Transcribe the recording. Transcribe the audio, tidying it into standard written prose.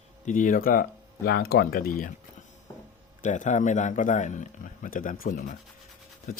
ดีๆแล้วก็ล้างก่อนก็ดีครับ แต่ถ้าไม่ล้างก็ได้นะเนี่ยมันจะดันฝุ่นออกมา ถ้า